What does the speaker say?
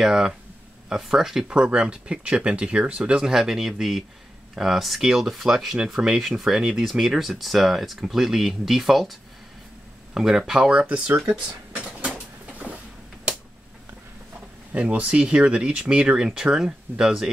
A freshly programmed PICChip into here, so it doesn't have any of the scale deflection information for any of these meters. It's completely default. I'm going to power up the circuits, and we'll see here that each meter in turn does